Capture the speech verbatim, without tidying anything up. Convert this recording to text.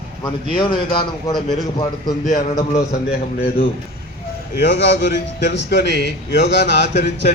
మన జీవన విధానం కూడా మెరుగుపడుతుంది అనడంలో సందేహం లేదు. యోగా గురించి తెలుసుకొని యోగాను ఆచరించండి.